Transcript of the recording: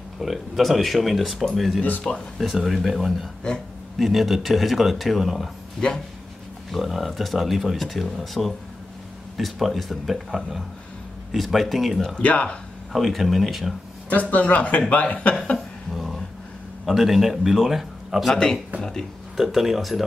Correct. Just now you show me the spot, where is it? This spot. That's a very bad one. There. This near the tail. Has it got a tail or not? Yeah. Got just I leave off his tail. So this part is the bad part. He's biting it. Yeah. How you can manage? Just turn round and bite. Oh. Other than that, below leh? Upside down. Nothing. Nothing. Turn it upside down.